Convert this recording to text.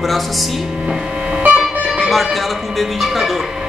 Braço assim e martela com o dedo indicador.